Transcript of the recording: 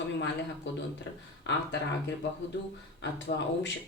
ಮಾಲೆ ಹಾಕೋದು ಅಂತಾರೆ, ಆ ಥರ ಆಗಿರಬಹುದು. ಅಥವಾ ಓಂ ಶಕ್ತಿ.